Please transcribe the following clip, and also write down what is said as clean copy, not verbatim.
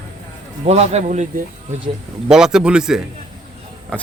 বলাতে ভুলিতে হয়েছে। বলাতে ভুলেছে। আচ্ছা।